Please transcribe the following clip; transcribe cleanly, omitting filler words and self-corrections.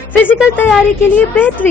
Physical तैयारी के लिए बेहतरीन।